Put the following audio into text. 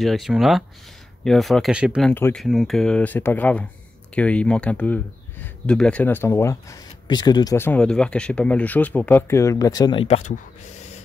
Direction là. Il va falloir cacher plein de trucs, donc c'est pas grave qu'il manque un peu de Blaxton à cet endroit là, puisque de toute façon on va devoir cacher pas mal de choses pour pas que le Blaxton aille partout.